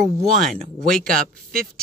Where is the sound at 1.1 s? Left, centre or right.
Right.